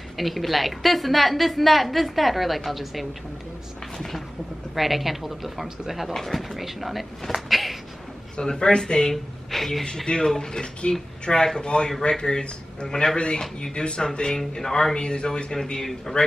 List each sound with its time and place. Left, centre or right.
0.2 s a woman's voice: centre
4.7 s a woman's voice: centre
6.1 s a woman's voice: centre
8.4 s a man's voice: left
9.1 s a woman's voice: centre
10.2 s a man's voice: centre
15.0 s a man's voice: left
16.1 s speech: left